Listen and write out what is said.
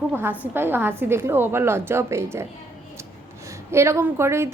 খুব হাসি পায়, হাসি দেখলে ও আবার লজ্জাও পেয়ে যায়। এরকম করেই।